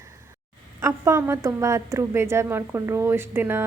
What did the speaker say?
ಅಪ್ಪ ಅಮ್ಮ ತುಂಬ ಅತ್ತರು, ಬೇಜಾರು ಮಾಡಿಕೊಂಡ್ರು ಇಷ್ಟು ದಿನ.